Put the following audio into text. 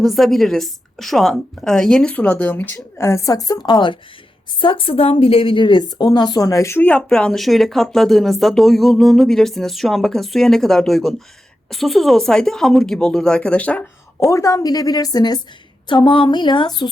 Biliriz. Şu an yeni suladığım için saksım ağır. Saksıdan bilebiliriz. Ondan sonra şu yaprağını şöyle katladığınızda doygunluğunu bilirsiniz. Şu an bakın suya ne kadar doygun. Susuz olsaydı hamur gibi olurdu arkadaşlar. Oradan bilebilirsiniz. Tamamıyla.